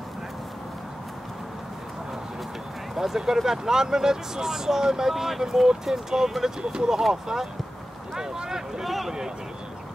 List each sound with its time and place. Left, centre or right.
2.9 s speech: centre
7.0 s speech: centre
8.8 s speech: centre